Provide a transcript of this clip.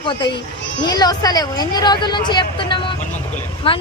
పోతాయి, నీళ్ళు వస్తలేవు. ఎన్ని రోజుల నుంచి చెప్తున్నాము? వన్.